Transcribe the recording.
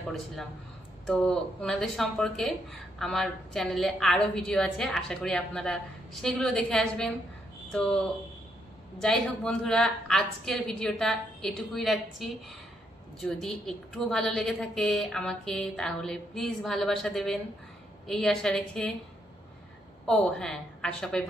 করেছিলাম। তো ওনাদের সম্পর্কে আমার চ্যানেলে আরও ভিডিও আছে, আশা করি আপনারা সেগুলো দেখে আসবেন। তো যাই হোক বন্ধুরা, আজকের ভিডিওটা এটুকুই রাখছি। যদি একটুও ভালো লেগে থাকে আমাকে, তাহলে প্লিজ ভালোবাসা দেবেন, এই আশা রেখে। ও হ্যাঁ, আর সবাই।